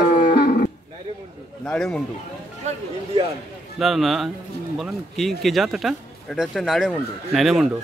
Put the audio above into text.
নাড়ে মুন্ডু। না না, বলেন কি কি জাত এটা? এটা হচ্ছে নাড়ে মুন্ডু। নাড়ে মুন্ডু।